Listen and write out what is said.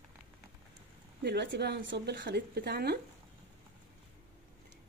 دلوقتي بقى هنصب الخليط بتاعنا.